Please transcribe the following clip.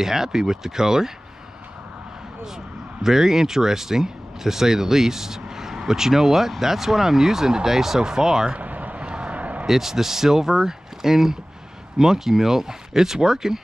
Happy with the color. It's very interesting, to say the least. But you know what? That's what I'm using today so far. It's the silver and monkey milk. It's working.